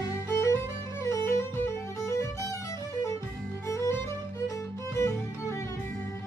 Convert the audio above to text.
(no speech)